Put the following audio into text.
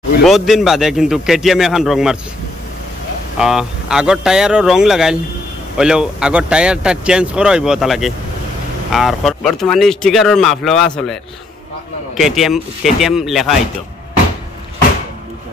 বহুত দিন বাদে কিন্তু কেটিএম এখান রং মারছে। আগর টায়ারও রং লাগাইল, অইলেও আগর টায়ারটা চেঞ্জ করা অইবো তা লাগে। আর বর্তমানে স্টিকারর মাপ লওয়া চলের, কেটিএম লেখা অইতো।